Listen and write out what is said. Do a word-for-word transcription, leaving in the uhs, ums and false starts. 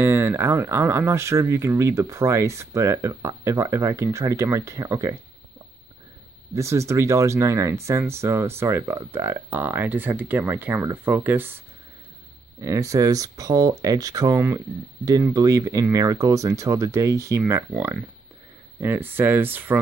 And I don't, I'm not sure if you can read the price, but if, if I, if I can try to get my camera, okay. This is three dollars and ninety-nine cents, so sorry about that. Uh, I just had to get my camera to focus. And it says, Paul Edgecomb didn't believe in miracles until the day he met one. And it says from